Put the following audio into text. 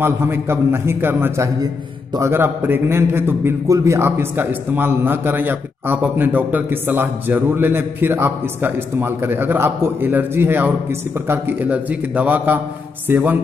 हमें कब नहीं करना चाहिए, तो अगर आप प्रेग्नेंट हैं तो बिल्कुल भी आप इसका इस्तेमाल न करें या फिर आप अपने डॉक्टर की सलाह जरूर ले लें, फिर आप इसका इस्तेमाल करें। अगर आपको एलर्जी है और किसी प्रकार की एलर्जी की दवा का सेवन।